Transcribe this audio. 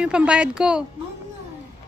Yung pambayad ko.